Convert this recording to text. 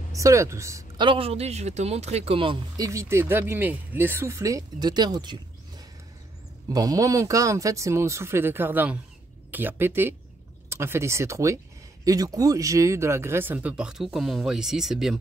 Salut à tous. Alors aujourd'hui je vais te montrer comment éviter d'abîmer les soufflets de tes rotules. Bon, moi mon cas en fait c'est mon soufflet de cardan qui a pété. En fait il s'est troué. Et du coup j'ai eu de la graisse un peu partout comme on voit ici, c'est bien.